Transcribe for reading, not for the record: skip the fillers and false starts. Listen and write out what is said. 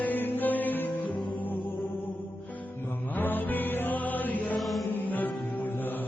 Na ito, mga biyayang nagmula.